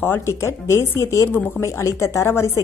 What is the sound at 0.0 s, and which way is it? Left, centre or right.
A woman's voice, left.